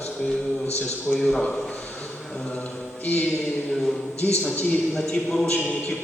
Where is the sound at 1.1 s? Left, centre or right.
Centre.